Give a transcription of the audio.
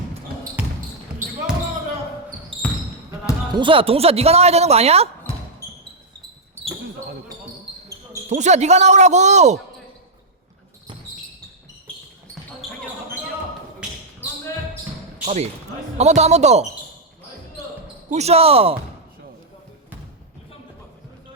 동수야, 동수야, 네가 나와야 되는 거 아니야? 동수야, 네가 나오라고. 까비. 한 번 더, 한 번 더. Good shot.